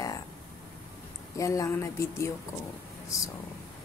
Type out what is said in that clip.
Yan lang na video ko. So,